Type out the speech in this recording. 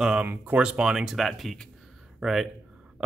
corresponding to that peak, right?